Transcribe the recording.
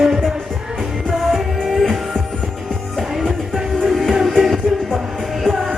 ก็ใช่ไหม ใจมันเต้นมันทำเป็นจังหวะ